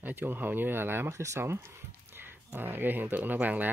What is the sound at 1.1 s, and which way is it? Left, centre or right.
Speech, right.